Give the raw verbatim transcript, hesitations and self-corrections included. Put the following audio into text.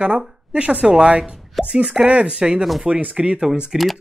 Canal, deixa seu like, se inscreve se ainda não for inscrita ou inscrito.